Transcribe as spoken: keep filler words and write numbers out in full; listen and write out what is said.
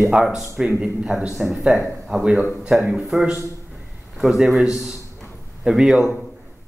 The Arab Spring didn't have the same effect. I will tell you first, because there is a real